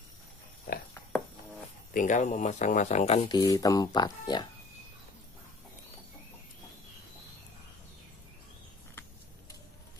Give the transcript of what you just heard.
Nah, tinggal memasang-masangkan di tempatnya.